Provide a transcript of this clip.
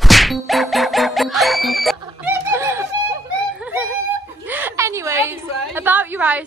Anyways, about your ice.